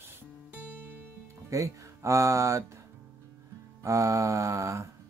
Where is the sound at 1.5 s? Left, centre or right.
Right.